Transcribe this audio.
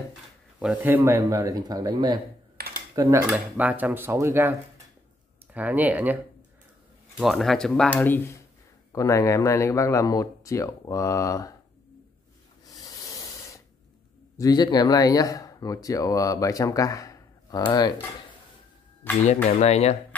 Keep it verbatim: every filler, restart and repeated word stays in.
Gọi là thêm mềm vào để thỉnh thoảng đánh mềm. Cân nặng này ba trăm sáu mươi gam, khá nhẹ nhé. Ngọn hai chấm ba ly. Con này ngày hôm nay lấy các bác là một triệu uh, duy nhất ngày hôm nay nhá, một triệu bảy trăm k. Đấy. Duy nhất ngày hôm nay nhá.